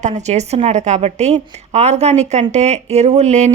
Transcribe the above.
తను చేస్తున్నాడు కాబట్టి ఆర్గానిక్ అంటే ఎరువులు లేని.